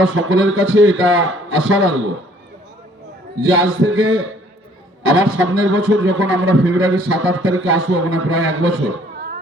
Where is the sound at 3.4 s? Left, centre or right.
Right.